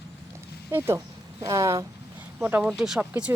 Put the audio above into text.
এই তো মোটামুটি সব কিছু।